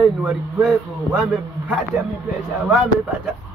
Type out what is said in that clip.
Walikuwepo, wamepata mipesa, wamepata.